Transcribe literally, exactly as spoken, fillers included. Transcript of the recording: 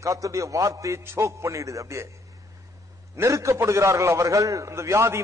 கர்த்தருடைய வார்த்தையை சோக் பண்ணிடுது. அப்படியே நெருக்கப்படுகிறார்கள் அவர்கள். அந்த வியாதி.